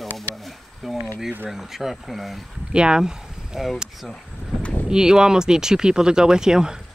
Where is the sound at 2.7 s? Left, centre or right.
Centre.